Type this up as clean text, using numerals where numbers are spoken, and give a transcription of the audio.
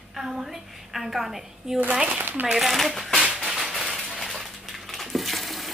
I want it, I got it. You like my ramen?